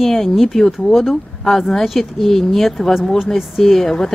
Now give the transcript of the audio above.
Не пьют воду, а значит и нет возможности.